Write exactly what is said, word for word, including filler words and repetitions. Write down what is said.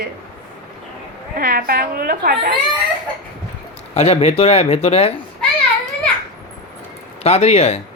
হ্যাঁ, পায়ে আঙুলগুলো ফাটা। আচ্ছা, ভেতরে আয়, ভেতরে আয়, তাড়াতাড়ি আয়।